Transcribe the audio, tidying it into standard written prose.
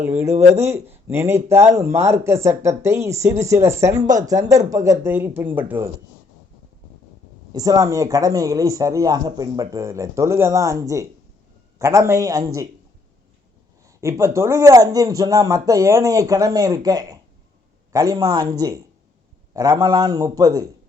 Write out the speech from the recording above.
விடுவது, நினைத்தால் மார்க்க சட்டத்தை சிறு சில சந்தர்ப்பத்தில் பின்பற்றுவது, இஸ்லாமிய கடமைகளை சரியாக பின்பற்றுவதில்லை. தொழுகை தான் 5, கடமை 5. இப்போ தொழுகை 5ன்னு சொன்னால் மற்ற ஏனைய கடமை இருக்க, கலிமா 5, ரமலான் 30.